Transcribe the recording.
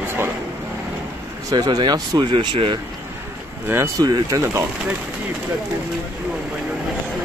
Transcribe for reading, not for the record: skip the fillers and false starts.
不错的。所以说，人家素质是真的高。